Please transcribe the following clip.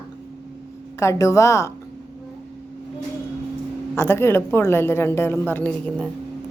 കടുവ. അതൊക്കെ എളുപ്പമുള്ളല്ലേ രണ്ടുപേരും പറഞ്ഞിരിക്കുന്നത്.